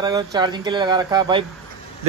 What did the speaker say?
Charging के लिए लगा रखा है भाई।